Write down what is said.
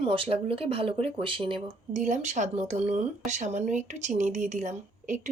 মশলাগুলোকে ভালো করে কষিয়ে নেব। দিলাম স্বাদ মতো নুন আর সামান্য একটু চিনি দিয়ে দিলাম। একটু।